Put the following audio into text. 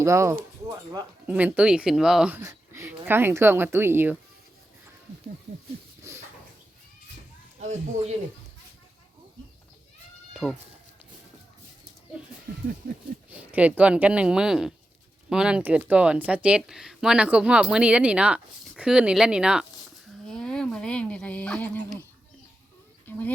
บ่ อ้วนวะ แม่นตุ้ยขึ้นบ่ เขาแห่งท่วงว่าตุ้ยอยู่ เอาไปปูอยู่นี่ โถ เกิดก่อนกันหนึ่งมื้อ หมอนั่นเกิดก่อน 27 หมอนั่นครบฮอบมื้อนี้แล้วนี่เนาะ คืนนี้แล้วนี่เนาะ เออ มาแลงนี่แหละนะเว้ย มาแ